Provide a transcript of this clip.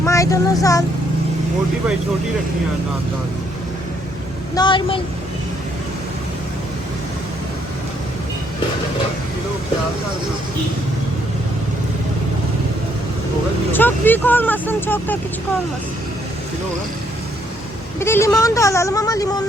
Maydanoz al. मोटी भाई छोटी रखनी है दांत दांत। Normal. Kilo 50 कर देना। होगा kilo. Çok büyük olmasın, çok da küçük olmasın. Kilo होगा। Bir de limon da alalım ama limon.